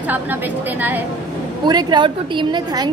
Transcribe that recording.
अपना बेस्ट देना है। पूरे क्राउड को टीम ने thank.